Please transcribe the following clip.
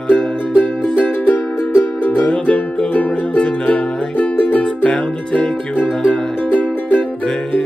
Well, don't go round tonight, it's bound to take your life.